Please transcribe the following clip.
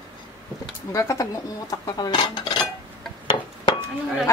Ang katag mo umutak ka talaga. Anong